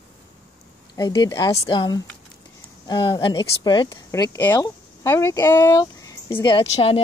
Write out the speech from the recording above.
I did ask an expert, Rick L. Hi, Rick L. He's got a channel.